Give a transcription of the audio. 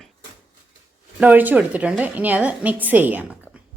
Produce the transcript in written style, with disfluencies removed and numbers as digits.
ഇവിടെ ഒഴിച്ചു കൊടുത്തിട്ടുണ്ട്. ഇനി അത് മിക്സ് ചെയ്യാം നമുക്ക്.